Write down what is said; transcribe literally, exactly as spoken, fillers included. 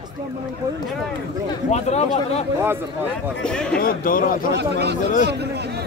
Hozir, hozir, hozir. Davron.